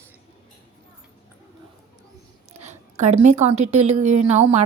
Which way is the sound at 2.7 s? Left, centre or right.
Right.